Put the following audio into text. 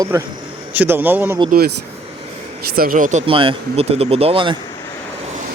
Добре. Чи давно воно будується? Чи це вже отот має бути добудоване?